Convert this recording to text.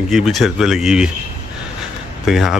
की भी छत पे लगी हुई। तो यहाँ।